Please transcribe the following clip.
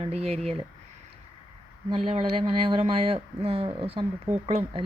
ഈ ഏരിയയിൽ. നല്ല വളരെ മനോഹരമായ പൂക്കളും.